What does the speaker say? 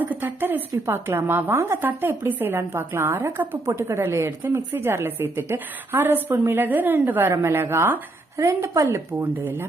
அதுக்கு தட்டை ரெசிபி பார்க்கலாமா? வாங்க தட்டை எப்படி செய்யலாம்னு பார்க்கலாம். அரை கப்பு பொட்டுக்கடலை எடுத்து மிக்சி ஜார்ல சேர்த்துட்டு அரை ஸ்பூன் மிளகு, 2 வர மிளகா, 2 பல்லு பூண்டு எல்லாம்.